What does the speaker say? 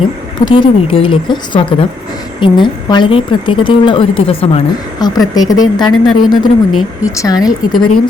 പുതിയൊരു വീഡിയോയിലേക്ക് സ്വാഗതം. ഇന്ന് വളരെ പ്രത്യേകതയുള്ള ഒരു ദിവസമാണ്. ആ പ്രത്യേകത എന്താണെന്നറിയുന്നതിന് മുന്നേ ഈ ചാനൽ ഇതുവരെയും